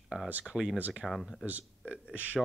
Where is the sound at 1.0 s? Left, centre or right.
Centre.